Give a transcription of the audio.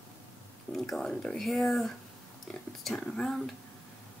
Go through here, and turn around.